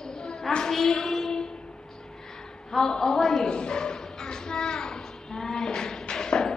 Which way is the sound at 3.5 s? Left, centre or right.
Left.